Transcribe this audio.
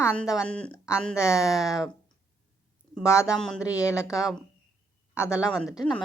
அந்த பாதாம், முந்திரி, ஏலக்காய் அதெல்லாம் வந்துட்டு நம்ம.